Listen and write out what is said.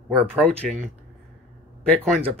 We're approaching. Bitcoin's